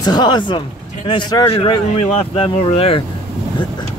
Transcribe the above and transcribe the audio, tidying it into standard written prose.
It's awesome. And it started right when we left them over there.